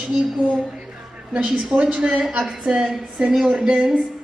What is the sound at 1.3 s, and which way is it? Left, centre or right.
A woman's voice, right.